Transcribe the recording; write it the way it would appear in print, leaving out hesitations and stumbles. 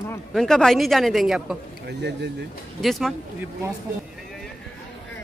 उनका भाई नहीं जाने देंगे आपको। जिसमें।